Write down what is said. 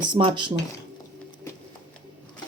Смачно.